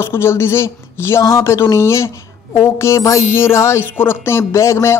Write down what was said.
उसको जल्दी से, यहाँ पे तो नहीं है। ओके भाई ये रहा, इसको रखते हैं बैग में।